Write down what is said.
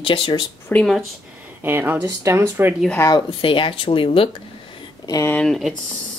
Gestures pretty much, and I'll just demonstrate you how they actually look. And it's